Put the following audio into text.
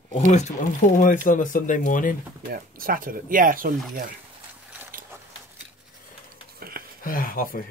Almost on a Sunday morning. Yeah, Saturday. Yeah, Sunday, yeah. Halfway.